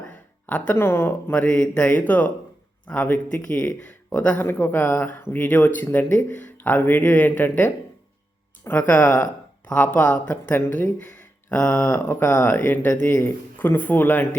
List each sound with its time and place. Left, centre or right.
0.4 s speech: left
0.8 s speech: left
1.4 s speech: centre
4.4 s speech: left
11.4 s a sound: centre
11.7 s speech: left
12.2 s speech: left